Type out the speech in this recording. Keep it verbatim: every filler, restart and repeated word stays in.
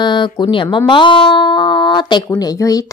Cú nè mò mò tay cú nè vô ít.